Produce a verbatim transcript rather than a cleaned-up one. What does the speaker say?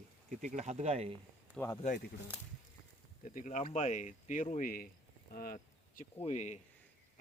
ते तिकडे हादगा आहे, तो हादगा आहे तिकडं, ते तिकडं आंबा आहे, पेरू आहे, अं, चिकू आहे.